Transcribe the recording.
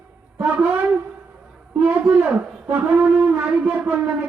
তখন কি হয়েছিল? তখন উনি নারীদের কল্যাণে।